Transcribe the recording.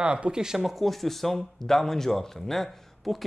Por que chama Constituição da Mandioca, né? Porque